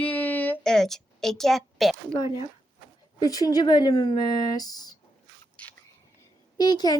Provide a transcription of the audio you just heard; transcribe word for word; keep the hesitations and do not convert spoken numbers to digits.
üç, iki, bir. Böyle yap. Üçüncü bölümümüz. İlk önce